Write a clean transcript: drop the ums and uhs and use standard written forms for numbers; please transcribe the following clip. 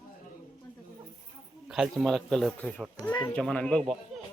खालची मला colour fresh वाटतो. तुमच्या मनाने बघ बा.